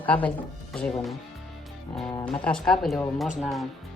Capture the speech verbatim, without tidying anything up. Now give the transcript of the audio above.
Кабель живлення. Е, Метраж кабелю можна.